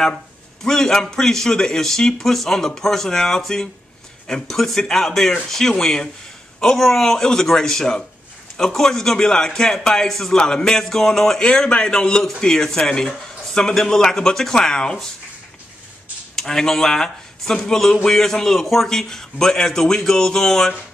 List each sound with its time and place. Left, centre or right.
0.7 s a man's voice: centre
16.3 s a man's voice: centre